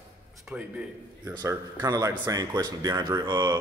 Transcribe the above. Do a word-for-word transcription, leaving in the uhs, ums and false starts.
Let's play big. Yes, sir. Kind of like the same question, DeAndre. Uh,